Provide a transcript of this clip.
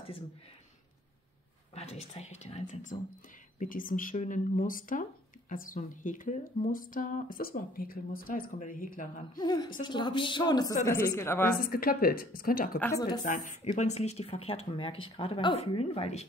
Diesem, warte, ich zeige euch den einzeln so. Mit diesem schönen Muster, also so ein Häkelmuster. Ist das überhaupt ein Häkelmuster? Jetzt kommt ja der Häkler ran. Ist das Ich glaube schon, es ist gehäkelt, aber es ist geklöppelt. Es könnte auch geklöppelt sein. Übrigens liegt die verkehrt rum, merke ich gerade beim Fühlen, weil ich